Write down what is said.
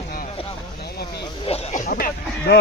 10.